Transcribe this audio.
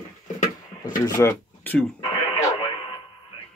But there's two.